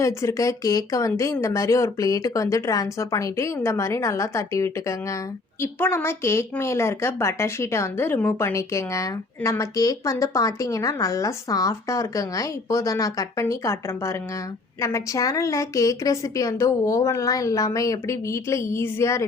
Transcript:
வச்சுருக்க கேக்கை வந்து இந்த மாதிரி ஒரு பிளேட்டுக்கு வந்து ட்ரான்ஸ்ஃபர் பண்ணிவிட்டு இந்த மாதிரி நல்லா தட்டி விட்டுக்கோங்க. இப்போ நம்ம கேக் மேலே இருக்க பட்டர் ஷீட்டை வந்து ரிமூவ் பண்ணிக்கோங்க. நம்ம கேக் வந்து பார்த்தீங்கன்னா நல்லா சாஃப்டாக இருக்குங்க. இப்போ தான் நான் கட் பண்ணி காட்டுறேன் பாருங்கள். நம்ம சேனலில் கேக் ரெசிபி வந்து ஓவன்லாம் இல்லாமல் எப்படி வீட்டில் ஈஸியாக